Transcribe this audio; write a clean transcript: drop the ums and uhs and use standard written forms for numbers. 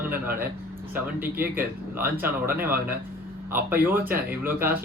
வாங்கினேன் நான். 70Kக்கு லான்ச் ஆன உடனே வாங்கினேன். அப்போ யோசிச்சேன், இவ்வளோ காசு.